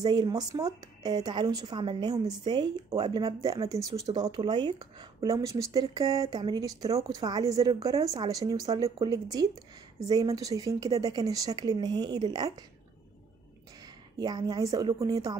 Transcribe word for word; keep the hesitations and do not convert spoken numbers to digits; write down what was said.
زي المصمت. آه تعالوا نشوف عملناهم إزاي. وقبل ما ابدا ما تنسوش تضغطوا like، ولو مش مشتركة تعملي لي اشتراك وتفعلي زر الجرس علشان يوصلك كل جديد. زي ما أنتم شايفين كده ده كان الشكل النهائي للأكل. يعني عايزه أقول لكم ان هي طعمها.